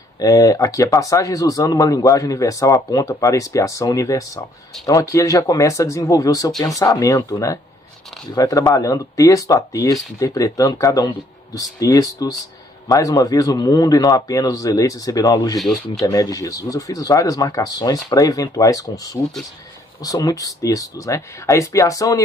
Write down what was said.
Aqui, a passagens usando uma linguagem universal aponta para a expiação universal. Então aqui ele já começa a desenvolver o seu pensamento, né? Ele vai trabalhando texto a texto, interpretando cada um dos textos. Mais uma vez, o mundo e não apenas os eleitos receberão a luz de Deus por intermédio de Jesus. Eu fiz várias marcações para eventuais consultas. Então, são muitos textos, né? A expiação